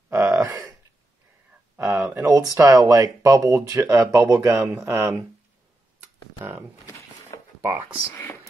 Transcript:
An old style like bubble gum box.